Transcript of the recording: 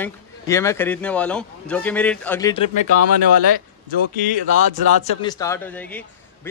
ये मैं ख़रीदने वाला हूँ, जो कि मेरी अगली ट्रिप में काम आने वाला है, जो कि रात से अपनी स्टार्ट हो जाएगी।